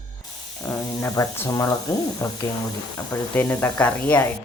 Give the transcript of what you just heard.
പിന്നെ പച്ചമുളക് ഇതൊക്കെയും കൂടി. അപ്പോഴത്തേന് ഇതൊക്കെ കറിയായി.